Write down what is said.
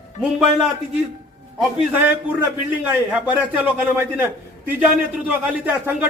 मुंबईला तिची ऑफिस आहे, पूर्ण बिल्डिंग आहे, ह्या बऱ्याचशा लोकांना माहिती नाही. तिच्या नेतृत्वाखाली त्या संघटना.